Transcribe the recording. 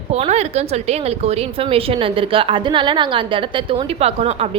பணம் இருக்குன்னு சொல்லிட்டு எங்களுக்கு ஒரு இன்ஃபர்மேஷன் வந்திருக்கு. அதனால நாங்கள் அந்த இடத்த தோண்டி பார்க்கணும் அப்படின்னு.